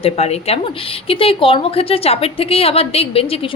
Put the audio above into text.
পারে, কেমন? কিন্তু এই কর্মক্ষেত্রে চাপের থেকেই আবার দেখবেন যে কিছু।